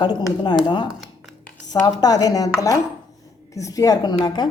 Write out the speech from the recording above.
கடுக்கு முடுக்குன்னு ஆகிடும். சாஃப்டாக அதே நேரத்தில் கிறிஸ்பியாக இருக்கணுன்னாக்கா.